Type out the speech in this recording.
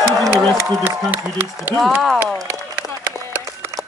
Something the rest of this country needs to do. Wow.